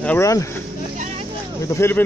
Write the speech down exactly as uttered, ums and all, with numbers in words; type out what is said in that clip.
Everyone, with the Philippine.